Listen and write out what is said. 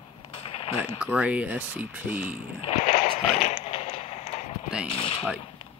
That gray SCP type thing, type.